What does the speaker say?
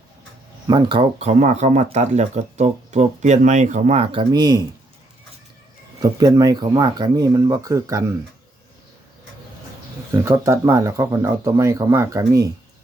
มันเขามาตัดแล้วก็ตัวเปลี่ยนใหม่เขามาก็มี ตัวเปลี่ยนใหม่เขามาก็มีมันบ่คือกัน เขาตัดมาแล้วเขาเพิ่นเอาตัวใหม่เขามาก็มี